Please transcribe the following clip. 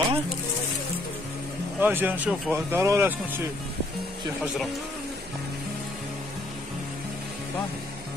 اجي نشوفوا، ضروري تكون شي حجره.